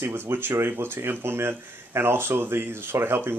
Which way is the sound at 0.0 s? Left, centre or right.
Right.